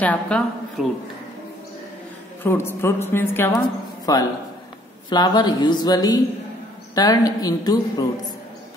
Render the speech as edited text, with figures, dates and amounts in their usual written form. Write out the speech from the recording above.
है आपका fruit. Fruits, fruits means क्या हुआ? फल। Flower usually turn into fruits.